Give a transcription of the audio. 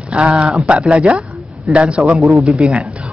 Empat pelajar dan seorang guru bimbingan.